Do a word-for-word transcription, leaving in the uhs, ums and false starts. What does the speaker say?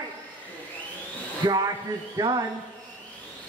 Josh is done.